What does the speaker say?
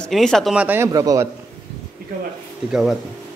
Ini satu matanya berapa watt? 3 watt. 3 watt.